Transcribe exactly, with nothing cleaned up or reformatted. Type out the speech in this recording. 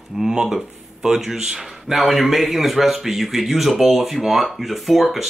Mother fudgers. Now, when you're making this recipe, you could use a bowl if you want, use a fork, a